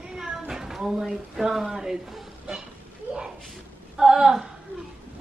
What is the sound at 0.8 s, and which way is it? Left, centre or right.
Speech, centre.